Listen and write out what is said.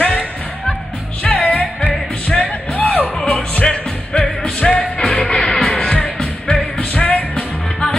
Shake, shake, baby, shake. Woo! Shake, baby, shake. Shake, baby, shake. I